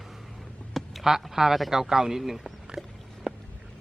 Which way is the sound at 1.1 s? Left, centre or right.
Centre.